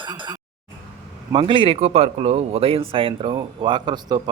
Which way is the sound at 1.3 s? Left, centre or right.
Right.